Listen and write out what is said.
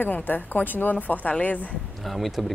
Pergunta, continua no Fortaleza? Ah, muito obrigado.